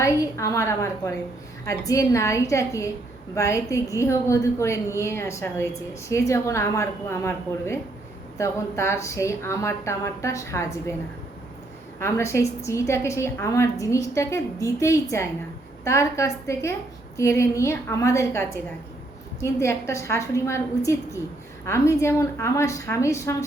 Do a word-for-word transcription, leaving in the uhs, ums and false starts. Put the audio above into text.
আমার আমার করে। আর যে নারীটাকে বাড়িতে গৃহবধূ করে নিয়ে আসা হয়েছে, সে যখন আমার আমার করবে, তখন তার সেই আমারটা আমারটা সাজবে না। আমরা সেই স্ত্রীটাকে সেই আমার জিনিসটাকে দিতেই চাই না, তার কাছ থেকে কেড়ে নিয়ে আমাদের কাছে রাখি। কিন্তু একটা শাশুড়ি মার উচিত কি, আমি যেমন আমার স্বামীর সংসার।